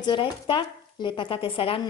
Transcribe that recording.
Mezz'oretta le patate saranno